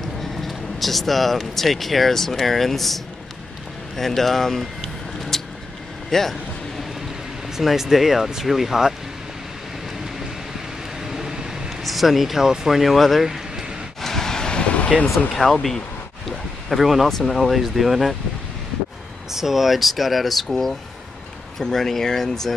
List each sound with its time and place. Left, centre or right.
0.0 s speech: centre
5.3 s vehicle: centre
6.0 s speech: centre
7.5 s speech: centre
11.0 s vehicle: centre
11.8 s speech: centre
14.0 s vehicle: centre; by 15.0 s left
15.3 s speech: centre
16.3 s a sound: centre
17.1 s speech: centre
19.3 s speech: centre